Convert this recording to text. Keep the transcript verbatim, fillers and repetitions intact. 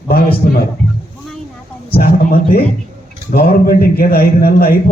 భావిస్తున్నారు. చాలా మంది గవర్నమెంట్ ఇంకేదో ఐదు నెలలు అయిపో.